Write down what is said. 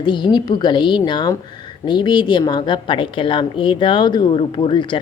இனிப்புகளை நாம் நெய்வேத்தியமாக படைக்கலாம். ஏதாவது ஒரு பொருள்.